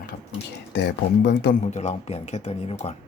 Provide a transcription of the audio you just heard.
นะครับโอเคแต่ผมเบื้องต้นผมจะลองเปลี่ยนแค่ตัวนี้ดูก่อน